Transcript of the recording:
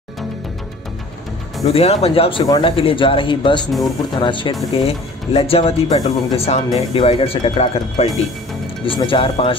लुधियाना पंजाब से गोंडा के लिए जा रही बस नूरपुर थाना क्षेत्र के लज्जावती पेट्रोल पंप के सामने डिवाइडर से टकराकर पलटी, जिसमें 4-5